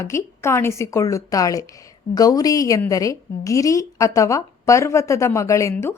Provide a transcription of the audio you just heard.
ಕಾಣಿಸಿಕೊಳ್ಳುತ್ತಾಳೆ. ಗೌರಿ ಎಂದರೆ ಗಿರಿ ಅಥವಾ ಪರ್ವತದ ಮಗಳೆಂದು.